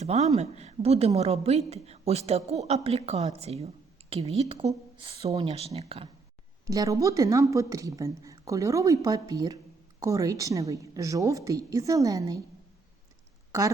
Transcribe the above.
З вами будемо робити ось таку аплікацію – квітку соняшника. Для роботи нам потрібен кольоровий папір, коричневий, жовтий і зелений.